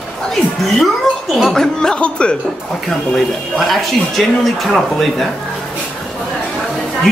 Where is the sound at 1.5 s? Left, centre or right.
Centre.